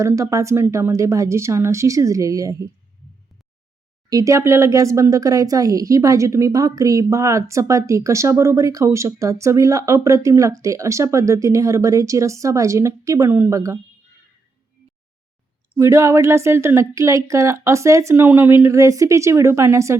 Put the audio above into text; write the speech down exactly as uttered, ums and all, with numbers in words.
साधारणतः पाच मिनिटांमध्ये भाजी छान अशी शिजलेली आहे. इथे आपल्याला गॅस बंद करायचा आहे. ही भाजी तुम्ही भाकरी, भात, चपाती कशाबरोबरही खाऊ शकता. चवीला अप्रतिम लागते. अशा पद्धतीने हरभऱ्याची रस्सा भाजी नक्की बनवून बघा. व्हिडिओ आवडला असेल तर नक्की लाईक करा. असेच नवनवीन रेसिपीचे व्हिडिओ पाहण्यासाठी.